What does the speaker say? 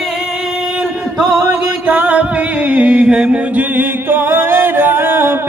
तू ही काफी है मुझको रब।